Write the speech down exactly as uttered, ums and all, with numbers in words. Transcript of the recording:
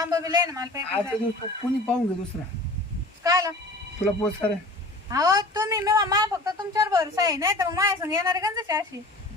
आंबा बी लय ना मला. आजच्या दिवस तू कोणी पाहून घे दुसरा. काय? तुला पोच करे. अहो तुम्ही मी मला फक्त तुमच्यावर भरोसा आहे, नाही तर मग माझ्या संग येणारे गंजच अशी.